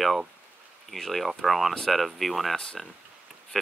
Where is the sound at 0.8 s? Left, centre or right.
Centre.